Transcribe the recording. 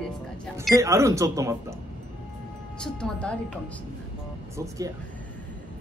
ですか、じゃあ。え、あるん？ちょっと待った。ちょっと待った、あるかもしれない。嘘つけや。